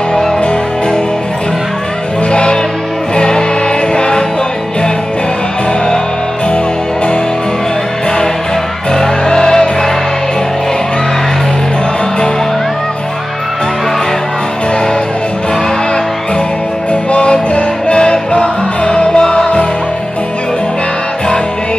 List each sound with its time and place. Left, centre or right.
3.2 s music: left
8.9 s music: centre
16.9 s music: left